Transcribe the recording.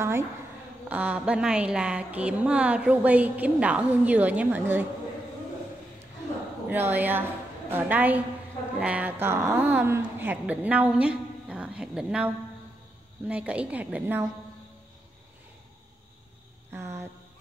Bên này là kiếm ruby, kiếm đỏ hương dừa nha mọi người. Rồi ở đây là có hạt đỉnh nâu nhé. Đó, hạt đỉnh nâu. Hôm nay có ít hạt đỉnh nâu.